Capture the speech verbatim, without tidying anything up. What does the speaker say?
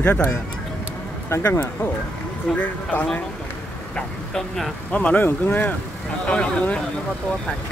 车载啊，东港啊，好，光这东的。东光啊。我嘛拢用光的啊，我用光的。那么多台。